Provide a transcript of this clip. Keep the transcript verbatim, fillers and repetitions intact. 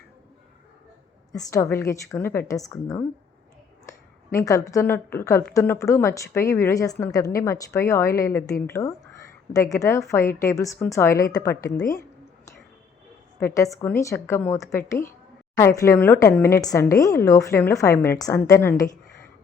Stove వెలిగించుకుని పెట్టేసుకుందాం. నేను కలుపుతున్నట్టు కలుపుతున్నప్పుడు మర్చిపోయి వీడియో చేస్తున్నాను కదండి, మర్చిపోయి ఆయిల్ వేయలేదు దీంట్లో. దగ్గర five tablespoons oil అయితే పట్టింది. పెట్టేసుకుని చక్కగా మూత పెట్టి హై ఫ్లేమ్లో టెన్ మినిట్స్ అండి, లో ఫ్లేమ్లో ఫైవ్ మినిట్స్ అంతేనండి.